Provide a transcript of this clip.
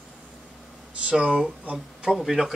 So I'm probably not